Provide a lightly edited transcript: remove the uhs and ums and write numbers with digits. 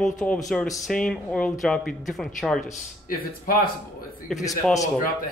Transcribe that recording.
To observe the same oil drop with different charges. If it's possible. If it's possible. Drop that.